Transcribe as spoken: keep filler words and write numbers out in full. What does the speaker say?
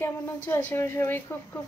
কেমন আছো? আশা করি সবাই খুব খুব।